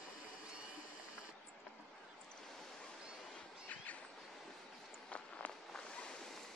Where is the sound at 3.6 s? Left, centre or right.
Left.